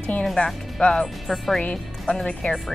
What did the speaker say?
And back for free under the Carefree.